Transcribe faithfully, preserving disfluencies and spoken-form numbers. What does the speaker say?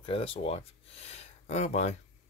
Okay, that's the wife. Oh my.